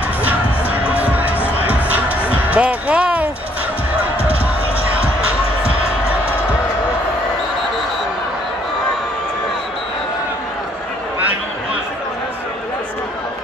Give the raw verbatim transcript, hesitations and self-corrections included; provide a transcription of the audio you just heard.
Ball close.